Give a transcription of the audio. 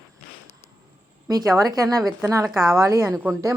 మీకు ఎవరికైనా విత్తనాలు కావాలి అనుకుంటే.